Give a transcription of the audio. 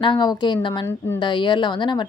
நாங்கள் ஓகே, இந்த இயரில் வந்து நம்ம.